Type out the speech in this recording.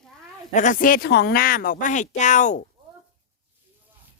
แล้วก็เซตห้องน้ำออกมาให้เจ้า